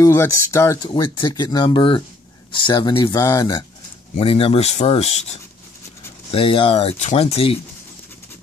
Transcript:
Let's start with ticket number 71. Winning numbers first. They are 20,